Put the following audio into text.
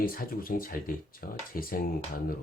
사주 구성이 잘 돼 있죠. 재생관으로.